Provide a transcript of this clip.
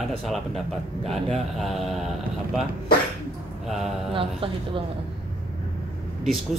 Ada salah pendapat, nggak ada Nafkah itu, Bang. Diskusi.